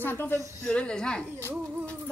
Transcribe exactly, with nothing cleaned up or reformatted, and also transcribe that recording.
Chantons fait pleurer les gens.